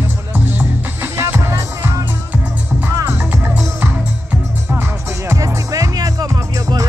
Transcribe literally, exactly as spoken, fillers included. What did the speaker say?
Φιλιά πολλά σε όλους. Και στην Πέννη ακόμα πιο πολλά.